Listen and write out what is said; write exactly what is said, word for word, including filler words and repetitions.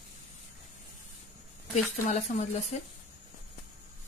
Page तुम्हाला समजलं असेल.